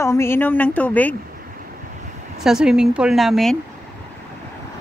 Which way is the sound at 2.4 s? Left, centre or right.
Centre.